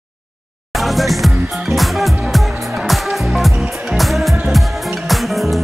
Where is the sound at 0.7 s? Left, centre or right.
Centre.